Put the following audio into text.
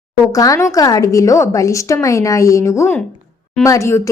ఒకానొక అడవిలో బలిష్టమైన ఏనుగు మరియు